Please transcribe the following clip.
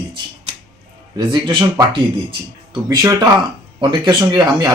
দিয়েছি, রেজিগনেশন পাঠিয়ে দিয়েছি। তো বিষয়টা অনেকের সঙ্গে আমি।